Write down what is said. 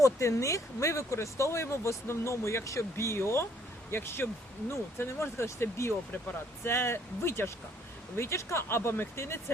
Проти них ми використовуємо в основному, якщо біо, якщо, ну, це не можна сказати, що це біопрепарат, це витяжка. Витяжка абамектини — це.